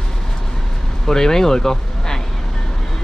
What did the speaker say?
Cô đi mấy người cô? Hai.